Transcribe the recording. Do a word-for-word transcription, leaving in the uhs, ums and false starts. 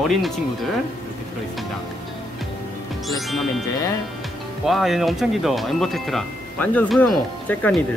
어린 친구들 이렇게 들어있습니다. Platinum angel. 와, 얘는 엄청 길어. Amber tetra. 완전 소형어 째까니들.